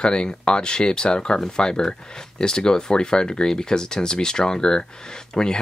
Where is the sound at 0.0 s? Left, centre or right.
Left.